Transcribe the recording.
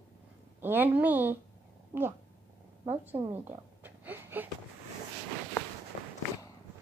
And me. Yeah, mostly me though.